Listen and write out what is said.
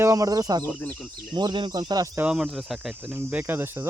ತೇವ ಮಾಡಿದ್ರೆ ಸಾಕು. 3 ದಿನಕ್ಕೊಂದ್ಸಲ. 3 ದಿನಕ್ಕೆ ಒಂದ್ಸಲ ಅಷ್ಟು ತೇವ ಮಾಡಿದ್ರೆ ಸಾಕಾಯ್ತು ನಿಮ್ಗೆ ಬೇಕಾದಷ್ಟು.